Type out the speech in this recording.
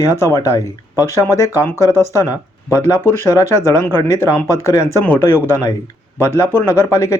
सिंहाचा वाटा आहे. पक्षामध्ये काम करत असताना बदलापूर शहराच्या जडणघडणीत राम पातकर यांचं मोठं योगदान आहे. बदलापूर नगरपालिकेच्या.